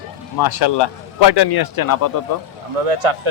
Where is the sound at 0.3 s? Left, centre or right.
Left.